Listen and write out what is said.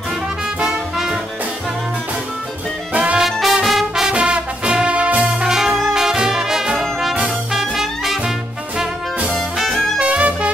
(no speech)